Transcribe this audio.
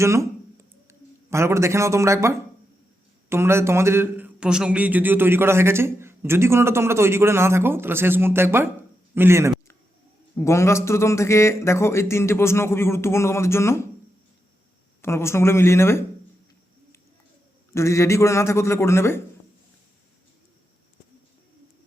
জন্য। ভালো করে দেখে নাও তোমরা একবার। তোমরা তোমাদের প্রশ্নগুলি যদিও তৈরি করা হয়ে গেছে, যদি কোনোটা তোমরা তৈরি করে না থাকো তাহলে শেষ মুহূর্তে একবার মিলিয়ে নেবে। গঙ্গাস্তোত্রম থেকে দেখো এই তিনটে প্রশ্ন খুবই গুরুত্বপূর্ণ তোমাদের জন্য, তোমরা প্রশ্নগুলো মিলিয়ে নেবে। যদি রেডি করে না থাকো তাহলে করে নেবে।